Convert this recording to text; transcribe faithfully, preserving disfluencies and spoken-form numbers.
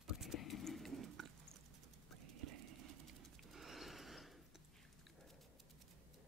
Breathe in, breathe in.